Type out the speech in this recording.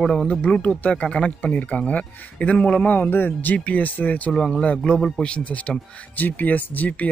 கூட வந்து ப்ளூடூத்தை கனெக்ட் பண்ணியிருக்காங்க. இதன் மூலமாக வந்து ஜிபிஎஸ் சொல்லுவாங்கள்ல, global position system, GPS,